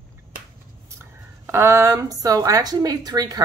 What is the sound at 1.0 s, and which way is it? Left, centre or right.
A woman's voice, right.